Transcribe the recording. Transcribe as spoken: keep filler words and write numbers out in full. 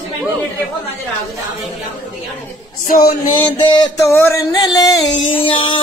सोने दे तोरन लेइयां।